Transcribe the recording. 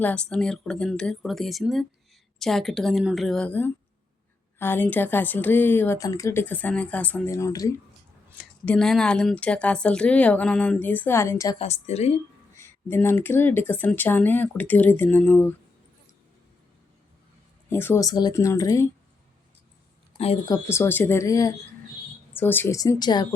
ಗ್ಲಾಸ್ದಾಗ ನೀರು ಕುಡ್ದೀನಿ ರೀ. ಕುಡ್ದು ಚಾಕ್ ಇಟ್ಕೊಂಡಿ ನೋಡ್ರಿ. ಇವಾಗ ಹಾಲಿನ ಚಾ ಕಾಸಿಲ್ಲ ರೀ ಇವತ್ತು ಅನ್ಕಿರಿ, ಡಿಕಸನೆ ಕಾಸಂದಿ ನೋಡ್ರಿ. ದಿನ ಏನು ಹಾಲಿನ ಚಾ ಕಾಸಲ್ಲ ರೀ, ಯಾವಾಗ ಒಂದೊಂದು ದಿವ್ಸ ಹಾಲಿನ ಚಾ ಕಾಸ್ತೀವಿ ರೀ. ದಿನ ಅನ್ಕಿರಿ ಡಿಕಸನ್ ಚಾನೇ ಕುಡಿತೀವಿ ರೀ ದಿನ ನಾವು. ಈಗ ಸೋಸ್ಗಲತ್ತಿ ನೋಡ್ರಿ. 5 ಕಪ್ ಸೋಸಿದೆ ರೀ. ಸೋಸಿ ಚಾ.